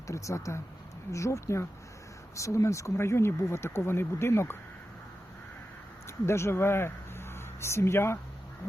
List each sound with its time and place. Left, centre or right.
0.1 s speech: left
6.1 s speech: left